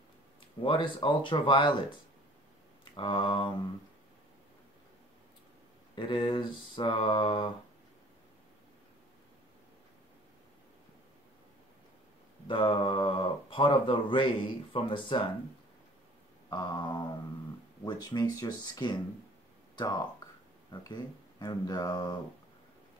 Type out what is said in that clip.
What is ultraviolet? It is the part of the ray from the sun which makes your skin dark, okay? And